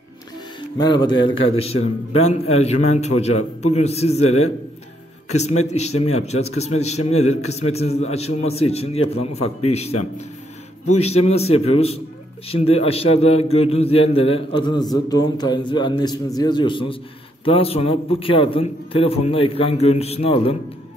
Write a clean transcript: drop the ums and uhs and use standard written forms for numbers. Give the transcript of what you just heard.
Merhaba değerli kardeşlerim, ben Ercüment Hoca. Bugün sizlere kısmet işlemi yapacağız. Kısmet işlemi nedir? Kısmetinizin açılması için yapılan ufak bir işlem. Bu işlemi nasıl yapıyoruz? Şimdi aşağıda gördüğünüz yerlere adınızı, doğum tarihinizi ve anne isminizi yazıyorsunuz. Daha sonra bu kağıdın telefonla ekran görüntüsünü alın.